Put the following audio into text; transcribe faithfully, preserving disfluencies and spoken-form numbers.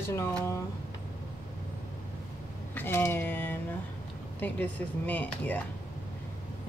Original, and I think this is mint, yeah.